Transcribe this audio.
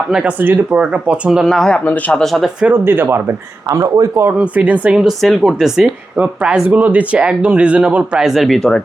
আপনার কাছে যদি প্রোডাক্টটা পছন্দ না হয়, আপনাদের সাথে সাথে ফেরত দিতে পারবেন। আমরা ওই কনফিডেন্সে কিন্তু সেল করতেছি এবং প্রাইসগুলো দিচ্ছি একদম রিজনেবল প্রাইসের ভিতরে।